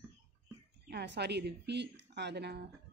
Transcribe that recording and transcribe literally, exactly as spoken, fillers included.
Sorry, இது we, அதை நான்.